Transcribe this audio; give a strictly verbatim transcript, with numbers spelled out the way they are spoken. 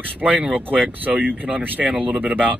Explain real quick so you can understand a little bit about